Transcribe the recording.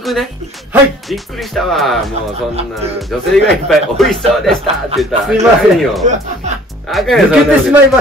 ね。はい。びっくりしたわ。もうそんな女性がいっぱい美味しそうでしたって言ったらすいませんよ。あかんよ。抜けてしまいま。